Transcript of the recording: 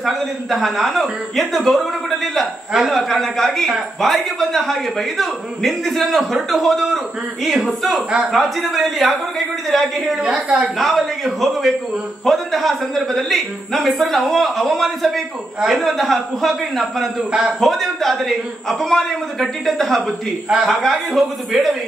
ಸ್ಥಾನದಲ್ಲಿದ್ದಂತಹ ನಾನು ಎದ್ದು ಗೌರವವನ್ನು ಕೊಡಲಿಲ್ಲ ಎನ್ನುವ ಕಾರಣಕ್ಕಾಗಿ ಬಾಯಿಗೆ ಬಂದ ಹಾಗೆ ಬೈದು ನಿಂದಿಸಿ ಹೊರಟು ಹೋದವರು. ಈ ಹೊತ್ತು ಪ್ರಾಚೀನ ಮನೆಯಲ್ಲಿ ಯಾಕೋ ಕೈಗೊಂಡಿದ್ದಾರೆ ಯಾಕೆ ಹೇಳು? ನಾವಲ್ಲಿಗೆ ಹೋಗಬೇಕು, ಹೋದಂತಹ ಸಂದರ್ಭದಲ್ಲಿ ನಮ್ಮಿಬ್ಬರನ್ನು ಅವಮಾನಿಸಬೇಕು ಎನ್ನುವಂತಹ ಕುಹಕ ನಿನ್ನ ಅಪ್ಪನದ್ದು. ಹೋದೆವಂತಾದರೆ ಅಪಮಾನ ಎಂಬುದು ಕಟ್ಟಿಟ್ಟಂತಹ ಬುದ್ಧಿ, ಹಾಗಾಗಿ ಹೋಗುದು ಬೇಡವೇ.